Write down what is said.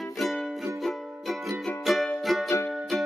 (no speech)